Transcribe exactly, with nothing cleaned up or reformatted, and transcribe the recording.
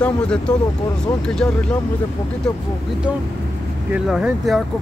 Estamos de todo corazón que ya arreglamos de poquito a poquito, que la gente ha